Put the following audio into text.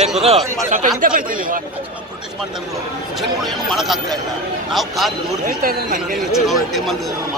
Protest ಮಾಡ್ತಾ ಇದ್ರು ಜನಗಳು ಏನು ಮಾಡೋಕ್ಕಾಗ್ತಾ ಇಲ್ಲ. ನಾವು ಕಾದ್ ನೋಡ್ತೀವಿ ಚುನಾವಣೆ ಟೈಮಲ್ಲಿ.